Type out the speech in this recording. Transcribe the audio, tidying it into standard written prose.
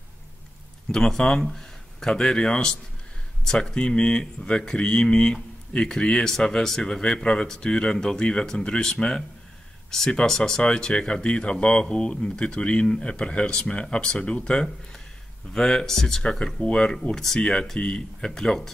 Domethënë, kaderi është caktimi dhe krijimi i krijesave si dhe veprave të tyre, ndodhive të ndryshme, sipas asaj që e ka ditë Allahu në diturinë e përhershme absolute dhe siç ka kërkuar urtësia e Tij e plotë.